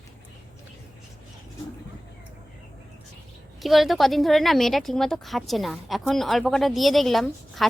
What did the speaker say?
কি বলতো, কদিন ধরে না মেয়েটা ঠিকমতো খাচ্ছে না, এখন অল্প কটা দিয়ে দেখলাম।